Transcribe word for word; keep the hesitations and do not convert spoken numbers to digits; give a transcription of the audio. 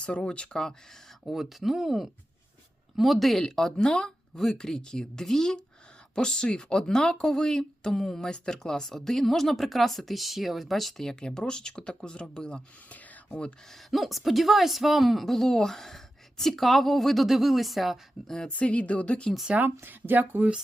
Сорочка. От, ну, модель одна, викрійки дві, пошив однаковий, тому майстер-клас один. Можна прикрасити ще, ось бачите, як я брошечку таку зробила. От. Ну, сподіваюсь, вам було цікаво, ви додивилися це відео до кінця. Дякую.